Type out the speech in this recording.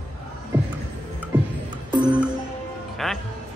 Okay.